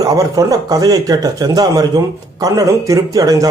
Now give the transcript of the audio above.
அவர் சொன்ன கதையை கேட்ட செந்தாமரையும் கண்ணனும் திருப்தி அடைந்தார்.